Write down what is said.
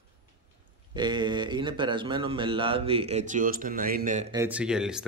Είναι περασμένο με λάδι έτσι ώστε να είναι έτσι γυαλιστερό.